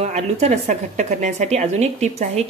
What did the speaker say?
आलूचा रस्सा घट्ट करण्यासाठी अजून एक टिप्स आहे.